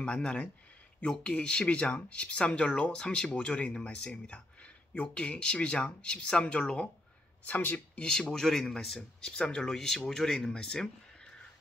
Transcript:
만나는 욥기 12장 13절로 35절에 있는 말씀입니다. 욥기 12장 13절로 25절에 있는 말씀, 13절로 25절에 있는 말씀.